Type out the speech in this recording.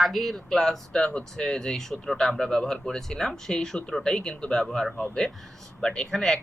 আগের ক্লাসটা হচ্ছে যে সূত্রটা আমরা ব্যবহার করেছিলাম সেই সূত্রটাই কিন্তু ব্যবহার হবে, বাট এখানে।